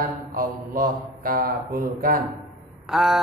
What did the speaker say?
Allah kabulkan.